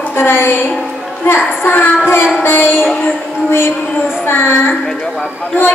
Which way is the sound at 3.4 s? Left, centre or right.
Left.